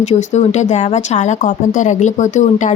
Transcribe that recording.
చూస్తూ ఉంటే దేవ చాలా కోపంతో రగిలిపోతూ ఉంటాడు.